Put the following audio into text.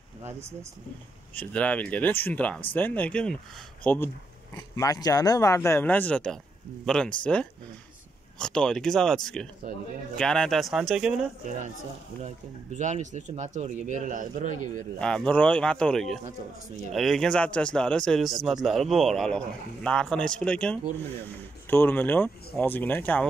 Nima deysizlar? Shu dravilgada tushuntiramizda endi aka buni. Xo'p, bu makkani varday bilan ajratadi. Birinchisi Xitoyniki заводской. Xitoyniki. Garantiyasi qancha aka bular? Garantiya bular aka buzolmaysizlar, shu motoriga beriladi, bir oyga beriladi. Ha, bir oy motoriga. Motor qismiga. Lekin zapchastlari, servis xizmatlari bor alohida. Narxi nechi pul ekan? 4 million. 4 million, ozgina kami.